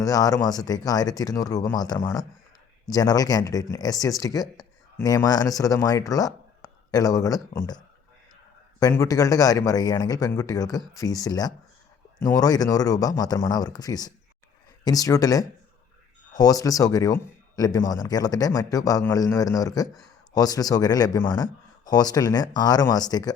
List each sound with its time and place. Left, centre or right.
0.0 s speech: centre
8.8 s speech: centre